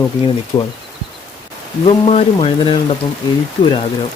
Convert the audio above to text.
നോക്കി ഇങ്ങനെ നിൽക്കുവാണ്. ഇവന്മാർ മഴ കണ്ടപ്പം എനിക്കൊരാഗ്രഹം.